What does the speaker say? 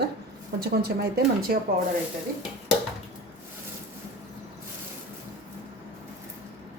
కొంచెం కొంచెం అయితే మంచిగా పౌడర్ అవుతుంది.